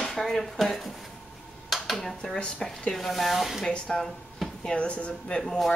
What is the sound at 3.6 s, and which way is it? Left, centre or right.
Speech, centre.